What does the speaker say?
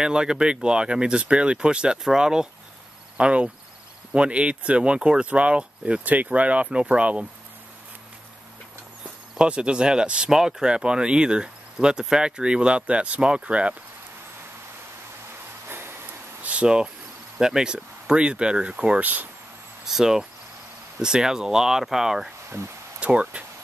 And like a big block, I mean, just barely push that throttle. I don't know, 1/8 to 1/4 throttle, it would take right off, no problem. Plus, it doesn't have that smog crap on it either. Let the factory without that smog crap. So that makes it breathe better, of course. So this thing has a lot of power and torque.